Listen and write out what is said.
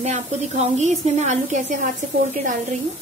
मैं आपको दिखाऊंगी इसमें मैं आलू कैसे हाथ से फोड़ के डाल रही हूँ।